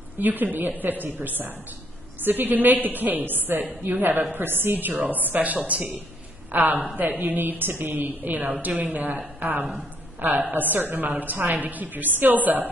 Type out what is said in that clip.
You can be at 50%. So if you can make the case that you have a procedural specialty, that you need to be, doing that a certain amount of time to keep your skills up.